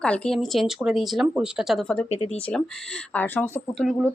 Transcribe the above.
কালকেই আমি চেঞ্জ করে দিয়েছিলাম, পরিষ্কার চাদর ফাদর পেতে দিয়েছিলাম। আর সমস্ত পুতুলগুলো।